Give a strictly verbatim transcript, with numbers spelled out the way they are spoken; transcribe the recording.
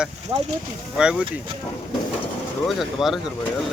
वायबोती. वायबुती. बघू शकता, बाराशे रुपये.